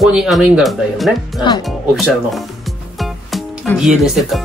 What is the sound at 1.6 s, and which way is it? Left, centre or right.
Speech, centre.